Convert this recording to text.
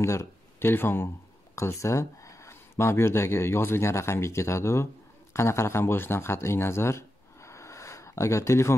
Kimdir telefon qilsa, mana bu yerdagi yozilgan raqamga ketadi. Qanaqa raqam bo'lishidan qat'iy nazar. Agar telefon.